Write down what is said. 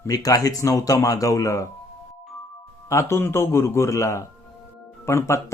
मी काहीच नव्हतं मागवलं. आतून तो गुरगुरला. पण पत्ता.